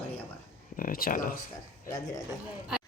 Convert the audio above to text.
আবার। চলো। নমস্কার, রাধে রাধে।